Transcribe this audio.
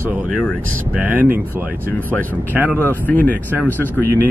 So they were expanding flights, even flights from Canada, Phoenix, San Francisco, you name